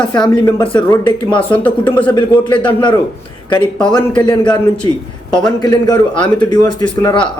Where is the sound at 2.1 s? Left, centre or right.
Centre.